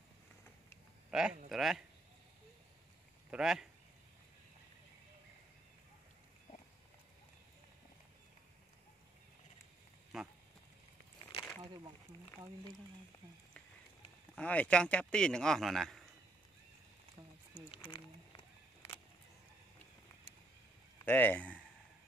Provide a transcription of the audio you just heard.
រ៉េតរ៉េតរ៉េមក ហើយទៅបងហើយវិញតិច។ ហើយចង់ចាប់ទាញទាំងអស់នោះណា។ ចង់ឃើញ ទេ។